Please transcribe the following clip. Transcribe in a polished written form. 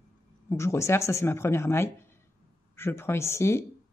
Donc je resserre, ça c'est ma première maille. Je prends ici.